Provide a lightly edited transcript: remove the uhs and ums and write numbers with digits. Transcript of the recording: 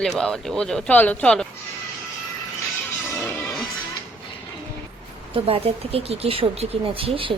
বাবা, ও চলো চলো। তো বাজার থেকে কি কি সবজি কিনেছি।